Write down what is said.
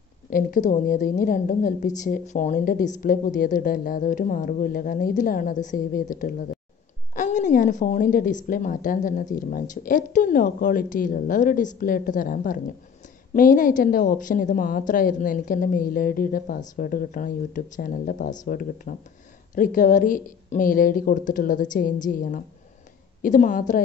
എനിക്ക് തോന്നിയത് ഇനി രണ്ടും കൽപ്പിച്ച് ഫോണിന്റെ ഡിസ്പ്ലേ പുതിയത് ഇടല്ലാതെ ഒരു മാർഗ്ഗവുമില്ല. കാരണം ഇതിലാണത് സേവ് ചെയ്തിട്ടുള്ളത്. അങ്ങനെ ഞാൻ ഫോണിന്റെ ഡിസ്പ്ലേ മാറ്റാൻ തന്നെ തീരുമാനിച്ചു. ഏറ്റവും ലോ ക്വാളിറ്റിയിലുള്ള ഒരു ഡിസ്പ്ലേ ഇട്ട് തരാൻ പറഞ്ഞു. മെയിനായിട്ട് എന്റെ ഓപ്ഷൻ ഇത് മാത്രമായിരുന്നു. എനിക്കെന്റെ മെയിൽ ഐഡിയുടെ പാസ്വേഡ് കിട്ടണം, യൂട്യൂബ് ചാനലിന്റെ പാസ്വേഡ് കിട്ടണം, recovery mail ID കൊടുത്തിട്ടുള്ളത് ചേഞ്ച് ചെയ്യണം, ഇത് മാത്രമായിരുന്നു.